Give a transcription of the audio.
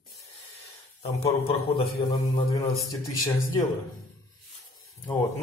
Там пару проходов я на 12 тысячах сделаю. Вот.